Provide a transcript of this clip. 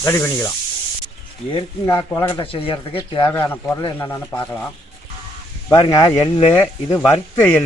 Ready பண்ணிக்கலாம். எருக்கங்காய் கொழுக்கட்டை செய்யறதுக்கு தேவையான பொருள் என்னென்னு பார்க்கலாம். பாருங்க, எள்ளு, இது வறுத்த எள்ளு.